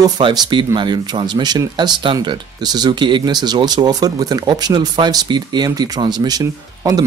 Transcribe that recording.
A 5-speed manual transmission as standard. The Suzuki Ignis is also offered with an optional 5-speed AMT transmission on the